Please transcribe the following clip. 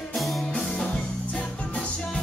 Definition.